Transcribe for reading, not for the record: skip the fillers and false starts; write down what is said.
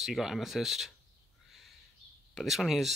You got Amethyst. But this one here is